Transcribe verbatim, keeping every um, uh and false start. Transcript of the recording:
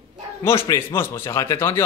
Mos pres, mos, mos e hajtë të.